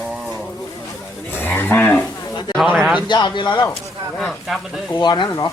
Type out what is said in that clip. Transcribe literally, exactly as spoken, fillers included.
ท้องเลยครับ กินหญ้ามีอะไรแล้ว กลัวนั่นเหรอ?